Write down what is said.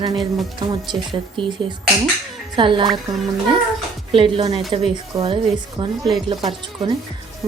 అనేది మొత్తం వచ్చేస్తుంది. తీసేసుకొని చల్లారక ముందే ప్లేట్లోనైతే వేసుకోవాలి. వేసుకొని ప్లేట్లో పరుచుకొని.